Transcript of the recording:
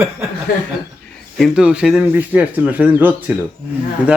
কিন্তু সেদিন বৃষ্টি আসছিল না, সেদিন রোদ ছিল। কিন্তু।